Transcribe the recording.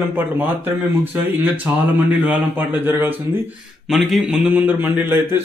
వేలంపాట్లు మాత్రమే ముగిశాయి. ఇంకా చాలా మండీలు వేలంపాట్లు జరగాల్సింది. మనకి ముందు ముందు మండీలు అయితే.